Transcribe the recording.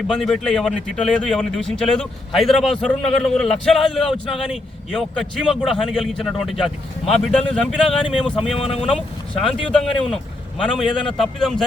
ఇబ్బంది పెట్టలే, ఎవరిని తిట్టలేదు, ఎవరిని దూషించలేదు. హైదరాబాద్ సరూర్ నగర్లో కూడా లక్షలాదిగా వచ్చినా కానీ ఏ ఒక్క చీమకు కూడా హాని కలిగించినటువంటి జాతి. మా బిడ్డల్ని చంపినా కానీ మేము సంయమనంగా ఉన్నాము, శాంతియుతంగానే ఉన్నాం. మనం ఏదైనా తప్పిదం.